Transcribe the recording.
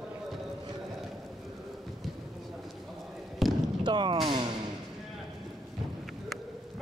ドーン。